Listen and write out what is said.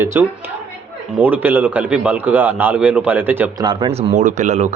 మూడు పిల్లలు కలిపి బల్క్గా 4000 రూపాయలు అయితే చెప్తున్నారు ఫ్రెండ్స్. మూడు పిల్లలు.